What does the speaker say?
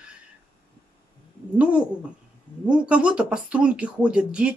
Ну, у кого-то по струнке ходят дети.